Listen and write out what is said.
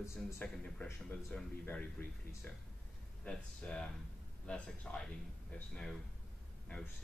It's in the second impression, but it's only very briefly, so that's less exciting. There's no.